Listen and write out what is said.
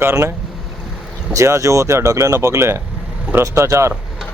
સરકારને જ્યાં જુઓ ત્યાં ડગલે ને પગલે ભ્રષ્ટાચાર.